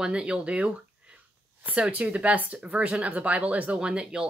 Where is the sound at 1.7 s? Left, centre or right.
Right.